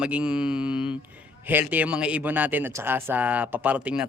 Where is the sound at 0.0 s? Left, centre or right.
Centre.